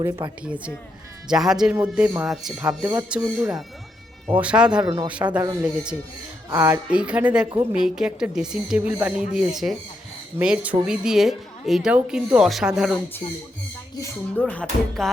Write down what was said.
করে পাঠিয়েছে। জাহাজের মধ্যে মাছ, ভাবতে পারছো বন্ধুরা? অসাধারণ অসাধারণ লেগেছে। আর এইখানে দেখো মেয়েকে একটা ড্রেসিং টেবিল বানিয়ে দিয়েছে মেয়ের ছবি দিয়ে, এইটাও কিন্তু অসাধারণ ছিল। কি সুন্দর হাতের কাজ।